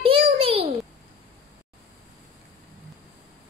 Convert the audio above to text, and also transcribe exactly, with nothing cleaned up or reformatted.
Building.